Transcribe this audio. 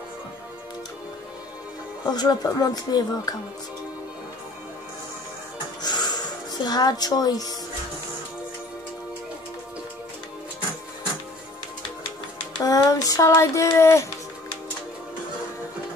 Or shall I put them onto the other account? It's a hard choice. Shall I do it?